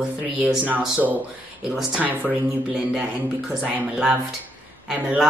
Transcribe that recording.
3 years now, so it was time for a new blender. And because I am a